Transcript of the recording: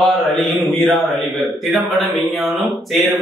அழியின் உயிரார் அழிவர் திடம்பட மெய்ஞானம் சேரும்.